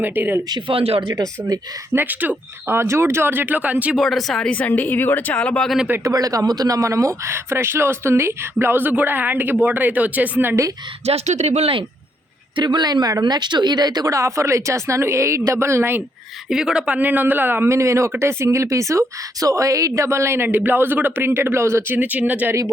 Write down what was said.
Material chiffon georgette వస్తుంది. Next jute జార్జెట్లో Kanchi border saris అండి. ఇవి కూడా చాలా బాగానే పెట్టుబడులకు అమ్ముతున్నాం మనము. ఫ్రెష్లో వస్తుంది. బ్లౌజ్ కూడా హ్యాండ్కి బోర్డర్ అయితే వచ్చేసిందండి. Just 999, 999 madam. Next ఇదైతే కూడా ఆఫర్లో ఇచ్చేస్తున్నాను, 899. ఇవి కూడా 1200 అలా అమ్మినవేను, ఒకటే సింగిల్ పీసు. సో 899 అండి. బ్లౌజ్ కూడా ప్రింటెడ్ బ్లౌజ్ వచ్చింది, చిన్న జరీ.